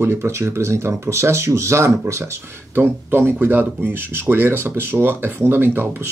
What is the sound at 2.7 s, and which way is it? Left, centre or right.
Speech, right.